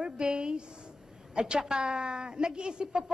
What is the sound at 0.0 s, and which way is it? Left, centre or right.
A woman's voice, right.